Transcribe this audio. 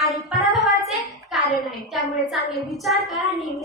आणि पराभवाचे कारण आहे. त्यामुळे चांगले विचार करा नेहमी.